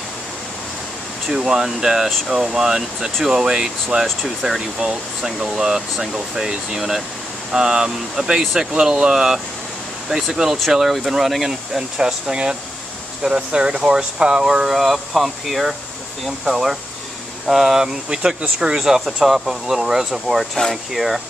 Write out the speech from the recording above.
21-01. It's a 208/230 volt single phase unit. A basic little chiller. We've been running and testing it. It's got a third horsepower pump here with the impeller. We took the screws off the top of the little reservoir tank here.